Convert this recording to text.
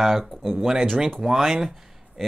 When I drink wine,